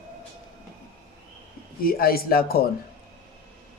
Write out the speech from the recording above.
I-ice lakhona.